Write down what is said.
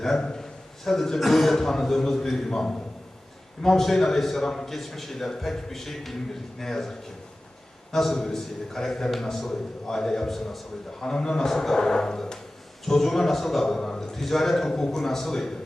Sadece böyle tanıdığımız bir imamdı. İmam Hüseyin Aleyhisselam'ın geçmişiyle pek bir şey bilmirik ne yazık ki. Nasıl birisiydi, karakteri nasılıydı, aile yapısı nasılıydı, hanımına nasıl davranırdı, çocuğuna nasıl davranırdı, ticaret hukuku nasılıydı?